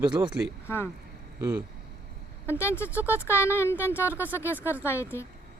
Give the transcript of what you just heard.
बसली. हां. पण त्यांची चुकच काय नाही आणि त्यांच्यावर कसं केस करता येते?